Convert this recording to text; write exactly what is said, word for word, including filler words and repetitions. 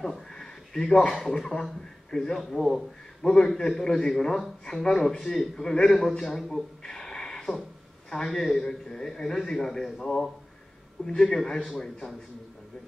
비가 오나, 그죠? 뭐 먹을 게 떨어지거나 상관없이 그걸 내려놓지 않고 계속 자기의 이렇게 에너지가 돼서 움직여 갈 수가 있지 않습니까? 그죠?